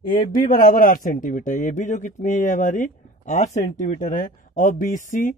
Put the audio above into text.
AB बराबर 8 centimetre, AB जो कितनी है हमारी 8 सेंटीमीटर है, और BC।